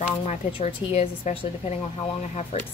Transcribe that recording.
Strong my pitcher of tea is, especially depending on how long I have for it to